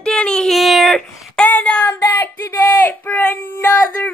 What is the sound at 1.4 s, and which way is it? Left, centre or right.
Child singing, centre.